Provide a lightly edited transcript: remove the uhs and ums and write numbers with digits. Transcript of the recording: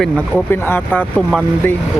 Nag-open ata to Monday.